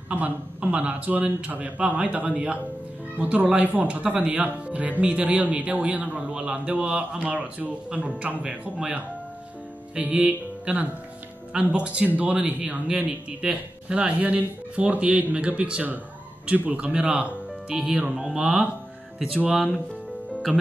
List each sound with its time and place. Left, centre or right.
0.1 s speech: right
10.1 s speech: centre
11.7 s speech: right; by 19.8 s centre